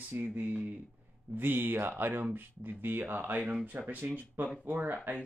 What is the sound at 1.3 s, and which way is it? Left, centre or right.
Speech, right.